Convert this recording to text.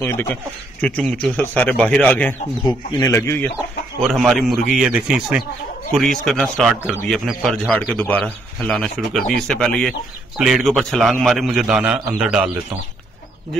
ये देखें चुचू मुचू सारे बाहर आ गए हैं, भूख इन्हें लगी हुई है। और हमारी मुर्गी ये देखें इसने कुरीस करना स्टार्ट कर दिया, अपने पर झाड़ के दोबारा हिलाना शुरू कर दिया। इससे पहले ये प्लेट के ऊपर छलांग मारे, मुझे दाना अंदर डाल देता हूँ। जी।